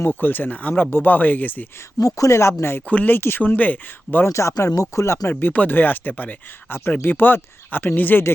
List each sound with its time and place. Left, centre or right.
0.1 s speech: left
2.0 s speech: left
2.8 s speech: left
3.2 s speech: left
3.4 s speech: left
4.3 s speech: left
5.3 s speech: left